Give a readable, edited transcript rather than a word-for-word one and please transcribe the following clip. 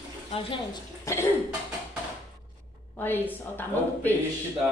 Ó, gente. Olha isso, ó o tamanho do peixe.